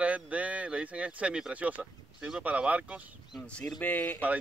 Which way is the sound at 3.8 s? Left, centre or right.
Left.